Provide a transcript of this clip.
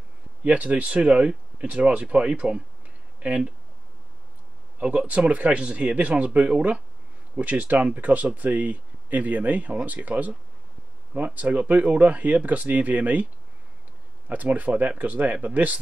You have to do sudo into the Raspberry Pi EEPROM, and I've got some modifications in here. This one's a boot order, which is done because of the NVMe. Hold on, let's get closer. Right, so I've got boot order here because of the NVMe. I have to modify that because of that. But this